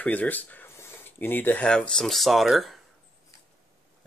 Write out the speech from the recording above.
Tweezers. You need to have some solder.